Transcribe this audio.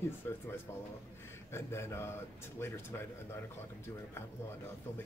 So it's a nice follow-up. And then later tonight at 9 o'clock, I'm doing a panel on filmmaking.